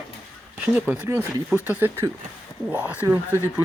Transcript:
신제품 3on3 부스터 세트. 우와, 3on3.